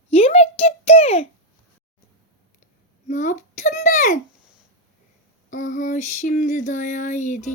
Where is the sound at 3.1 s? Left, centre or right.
Left.